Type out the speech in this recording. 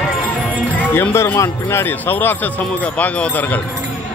எம்பெருமான் பின்னாடி சௌராஷ்டிர சமூக பாகவதர்கள்.